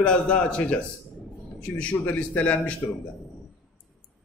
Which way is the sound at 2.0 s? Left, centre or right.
Left.